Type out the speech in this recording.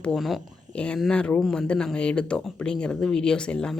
போனோம், என்ன ரூம் வந்து நாங்கள் எடுத்தோம் அப்படிங்கிறது வீடியோஸ் எல்லாமே.